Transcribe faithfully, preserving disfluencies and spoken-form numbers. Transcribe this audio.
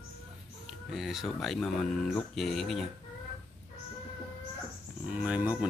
Số bảy mà mình rút về cả nhà. Mai mốt mình.